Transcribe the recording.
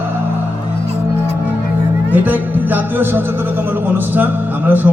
এটা একটি জাতীয় সচেতনতামূলক অনুষ্ঠান। আমরা।